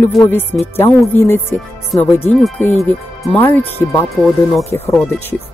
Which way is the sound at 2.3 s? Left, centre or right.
Centre.